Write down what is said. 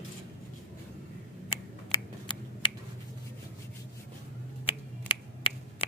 (no speech)